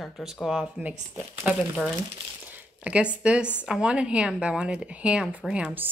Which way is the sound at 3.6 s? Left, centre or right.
Centre.